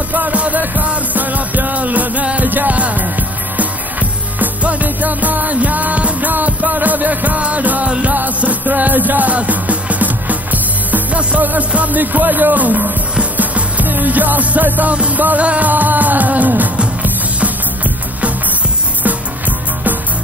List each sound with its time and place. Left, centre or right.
0.1 s music: right
4.4 s music: right
8.4 s music: right
11.7 s speech: right
13.2 s music: right
15.1 s speech: right
15.4 s music: right
15.7 s speech: right
19.0 s music: right